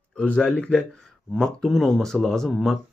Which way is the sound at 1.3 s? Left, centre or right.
Centre.